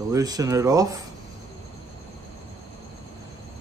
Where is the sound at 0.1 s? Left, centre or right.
Centre.